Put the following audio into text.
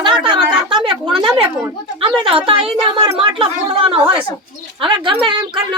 તમે કોણ ને અમે કોણ? અમે તો હતા એને અમારે માટલો ફોડવાનો હોય છે. હવે ગમે એમ કરીને.